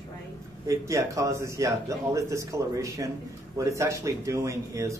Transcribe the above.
Right? It causes, all this discoloration. What it's actually doing is